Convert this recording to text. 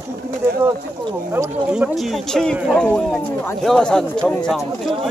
인기 최고 좋은 대화산 정상.